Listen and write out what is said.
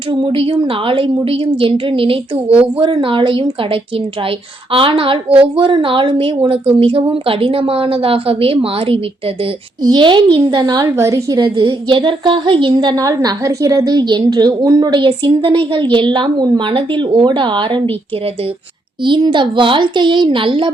முடியும், நாளை முடியும் என்று நினைத்து ஒவ்வொரு நாளையும் கடக்கின்றாய். ஆனால் ஒவ்வொரு நாளுமே உனக்கு மிகவும் கடினமானதாகவே மாறிவிட்டது. ஏன் இந்த நாள் வருகிறது, எதற்காக இந்த நாள் நகர்கிறது என்று உன்னுடைய சிந்தனைகள் எல்லாம் உன் மனதில் ஓட ஆரம்பிக்கிறது. இந்த வாழ்க்கையை நல்ல.